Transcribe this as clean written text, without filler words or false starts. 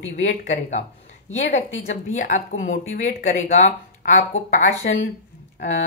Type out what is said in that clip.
Motivate करेगा। ये व्यक्ति जब भी आपको मोटिवेट करेगा, आपको पैशन,